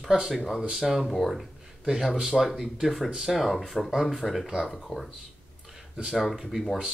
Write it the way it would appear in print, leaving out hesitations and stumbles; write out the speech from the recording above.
Pressing on the soundboard, they have a slightly different sound from unfretted clavichords. The sound can be more